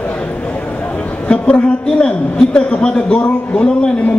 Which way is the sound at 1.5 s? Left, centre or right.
Left.